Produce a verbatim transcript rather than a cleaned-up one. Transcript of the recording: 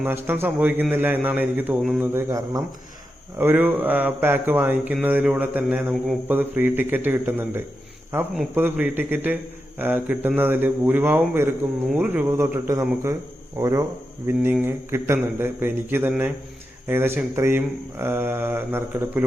നഷ്ടം സംഭവിക്കുന്നില്ല എന്നാണ് എനിക്ക് തോന്നുന്നത്. കാരണം ഒരു പാക്ക് വാങ്ങിക്കുന്നതിലൂടെ തന്നെ നമുക്ക് മുപ്പത് ഫ്രീ ടിക്കറ്റ് കിട്ടുന്നുണ്ട്. ആ മുപ്പത് ഫ്രീ ടിക്കറ്റ് കിട്ടുന്നതിൽ ഭൂരിഭാഗം പേർക്കും നൂറ് രൂപ തൊട്ടിട്ട് നമുക്ക് ഓരോ വിന്നിങ് കിട്ടുന്നുണ്ട്. ഇപ്പം എനിക്ക് തന്നെ ഏകദേശം ഇത്രയും നറുക്കെടുപ്പിലൂടെ.